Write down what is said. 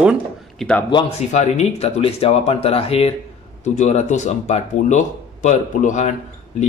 Kita buang sifar ini, kita tulis jawapan terakhir 740.5.